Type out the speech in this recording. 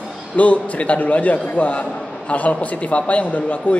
Lu cerita dulu aja ke gua hal-hal positif apa yang udah lu lakuin.